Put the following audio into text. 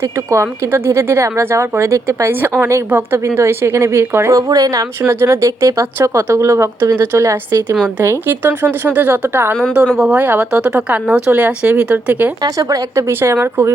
একটু কম, কিন্তু ধীরে ধীরে আমরা যাওয়ার পরে দেখতে পাই যে অনেক ভক্তবৃন্দ এসে এখানে ভিড় করে। প্রভুর এই নাম শোনার জন্য দেখতেই পাচ্ছ কতগুলো ভক্তবৃন্দ চলে আসছে ইতিমধ্যেই। কীর্তন শুনতে শুনতে যতটা আনন্দ অনুভব হয় আবার ততটা কান্নাও চলে আসে ভিতর থেকে। আসার পরে একটা বিষয় আমার খুবই